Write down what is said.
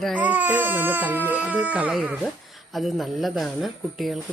ആയിട്ട് നമ്മൾ തള്ളി അത് കളയരുത്, അത് നല്ലതാണ് കുട്ടികൾക്ക്.